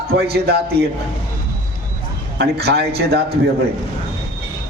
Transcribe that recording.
दाखवायचे दात एक आणि खायचे दात वेगळे.